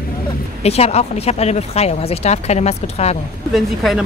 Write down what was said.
Ich habe eine Befreiung, also ich darf keine Maske tragen. Wenn Sie keine